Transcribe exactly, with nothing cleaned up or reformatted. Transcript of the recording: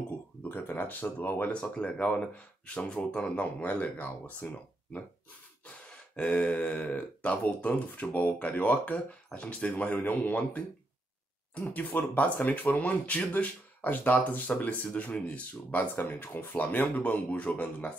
Do Campeonato Estadual. Olha só que legal, né? Estamos voltando. Não, não é legal assim não, né? É... Tá voltando o futebol carioca. A gente teve uma reunião ontem em que foram, basicamente foram mantidas as datas estabelecidas no início. Basicamente com Flamengo e Bangu jogando na